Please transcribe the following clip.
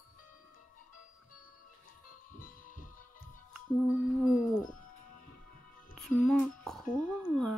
Ooh, it's more cooler.